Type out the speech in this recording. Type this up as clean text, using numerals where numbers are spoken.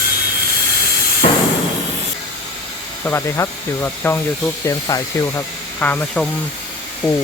สวัสดีครับ อยู่กับช่อง YouTube เจมส์สายชิวครับ พามาชม อู่